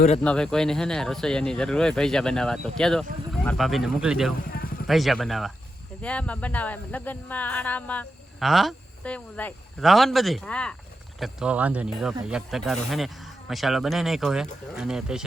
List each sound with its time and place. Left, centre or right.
0.2 s speech: centre
4.5 s vehicle: left
4.9 s speech: centre